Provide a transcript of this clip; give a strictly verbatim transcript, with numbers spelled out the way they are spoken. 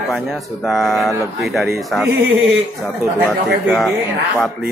Rupanya sudah lebih dari satu, satu, dua, tiga, empat, lima.